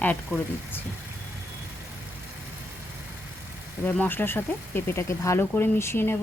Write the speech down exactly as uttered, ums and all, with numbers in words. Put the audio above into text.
Add করে দিচ্ছি। এবার মশলার সাথে পেঁপেটাকে ভালো করে মিশিয়ে নেব।